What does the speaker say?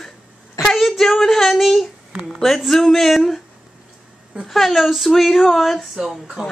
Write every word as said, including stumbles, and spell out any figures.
How you doing, honey? Let's zoom in. Hello, sweetheart. So uncomfortable.